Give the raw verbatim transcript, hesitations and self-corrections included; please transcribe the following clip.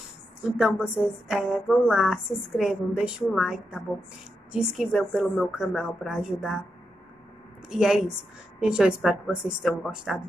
Então, vocês é, vão lá, se inscrevam, deixem um like, tá bom? Diz que veio pelo meu canal pra ajudar. E é isso. Gente, eu espero que vocês tenham gostado.